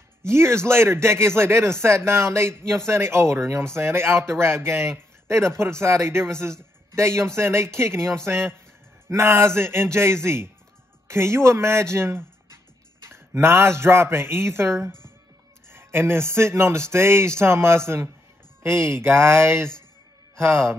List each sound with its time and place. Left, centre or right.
0.2 s speech: right